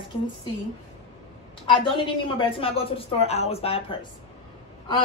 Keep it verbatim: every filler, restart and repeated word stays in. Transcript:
Can see, I don't need any more. By the time I go to the store, I always buy a purse.